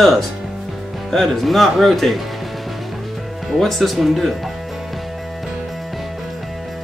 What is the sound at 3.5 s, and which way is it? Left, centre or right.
Speech, centre.